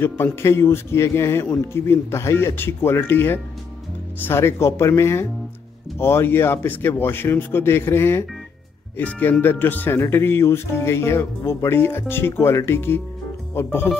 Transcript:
जो पंखे यूज़ किए गए हैं उनकी भी इंतहाई अच्छी क्वालिटी है, सारे कॉपर में हैं। और ये आप इसके वॉशरूम्स को देख रहे हैं, इसके अंदर जो सैनिटरी यूज़ की गई है वो बड़ी अच्छी क्वालिटी की और बहुत।